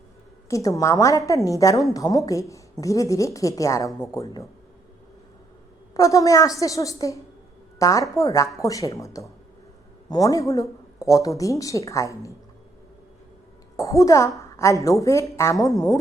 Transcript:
কিন্তু মামার একটা নিদারুণ ধমকে ধীরে ধীরে খেতে আরম্ভ করল। প্রথমে আস্তে সুস্তে, তারপর রাক্ষসের মতো। মনে হলো কতদিন সে খায়নি। ক্ষুধা আর লোভের এমন।